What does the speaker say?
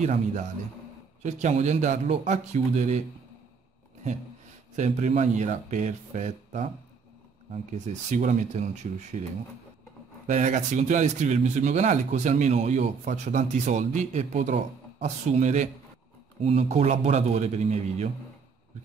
Piramidale. Cerchiamo di andarlo a chiudere sempre in maniera perfetta, anche se sicuramente non ci riusciremo. Bene ragazzi, continuate a iscrivervi sul mio canale, così almeno io faccio tanti soldi e potrò assumere un collaboratore per i miei video.